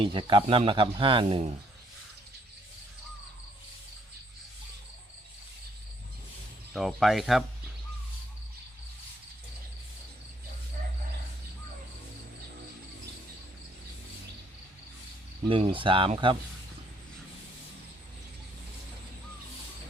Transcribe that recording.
จะกลับน้ำนะครับ51ต่อไปครับ 13ครับ